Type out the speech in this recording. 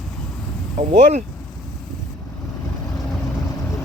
Om Wul.